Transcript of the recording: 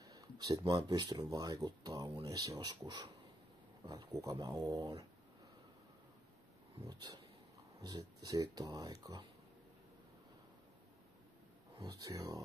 Sitten mä oon pystynyt vaikuttaa unissa joskus, että kuka mä oon. Mut sit siitä on aika. Mut joo.